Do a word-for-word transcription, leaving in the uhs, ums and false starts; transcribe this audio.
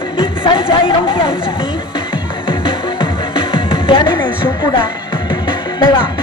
恁三只伊拢吊一支，惊恁会伤骨力，对吧？